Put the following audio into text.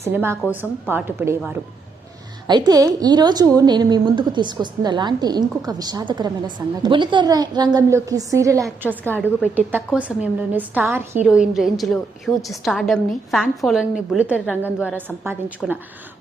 Cinema కోసం పాటుపడేవారు. అయితే ఈరోజు నేను మీ ముందుకు తీసుకొస్తున్న అలాంటి ఇంకొక విషాదకరమైన సంఘటన. బుల్లితెర రంగంలోకి సీరియల్ యాక్ట్రెస్గా అడుగుపెట్టి తక్కువ సమయంలోనే స్టార్ హీరోయిన్ రేంజ్లో హ్యూజ్ స్టార్డమ్ని, ఫ్యాన్ ఫాలోయింగ్ని బుల్లితెర రంగం ద్వారా సంపాదించుకున్న